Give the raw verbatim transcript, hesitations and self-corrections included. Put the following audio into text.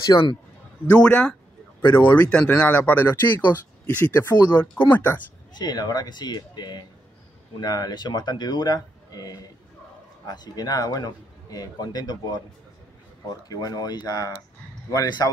Dura, pero volviste a entrenar a la par de los chicos, hiciste fútbol. ¿Cómo estás? Sí, la verdad que sí, este, una lesión bastante dura, eh, así que nada, bueno, eh, contento por, porque bueno, hoy ya, igual el sábado.